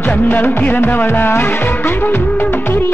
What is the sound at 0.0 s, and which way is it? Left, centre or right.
Music, left.